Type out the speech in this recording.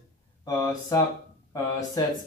Subsets.